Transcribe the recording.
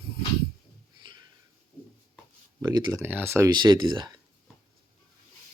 बघितलं काय, असा विषय आहे तिचा.